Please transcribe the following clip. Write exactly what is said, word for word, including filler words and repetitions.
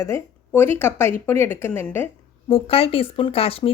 ഒരു കപ്പ് അരിപ്പൊടി എടുക്കുന്നുണ്ട്. മുക്കാൽ ടീസ്പൂൺ കാശ്മീരി.